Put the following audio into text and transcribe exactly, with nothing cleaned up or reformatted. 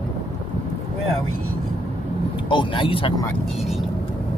Where are we eating? Oh, now you talking about eating.